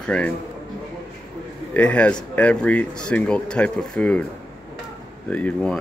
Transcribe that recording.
Ukraine. It has every single type of food that you'd want.